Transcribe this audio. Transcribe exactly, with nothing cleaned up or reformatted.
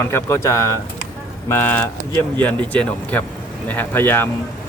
ครับก็จะ มาเยี่ยมเยียนดีเจหนุ่มครับนะฮะพยายาม